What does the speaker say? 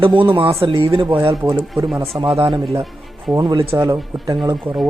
2-3 മാസം ലീവിന് പോയാൽ പോലും ഒരു മനസ്സമാധാനമില്ല. ഫോൺ വിളിച്ചാലോ കുറ്റങ്ങളും കുറവും.